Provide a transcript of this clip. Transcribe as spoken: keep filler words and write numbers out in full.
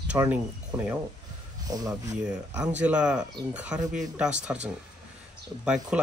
Turning खनायाव, अब्ला बियो आं जेला ओंखारो बे डास्टारजों बाइकखौ।